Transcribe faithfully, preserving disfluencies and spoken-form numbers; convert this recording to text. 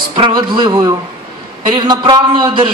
Справедливою, рівноправною державою.